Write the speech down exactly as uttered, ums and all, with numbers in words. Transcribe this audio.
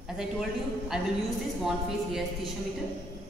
As I told you, I will use this von Frey hair aesthesiometer.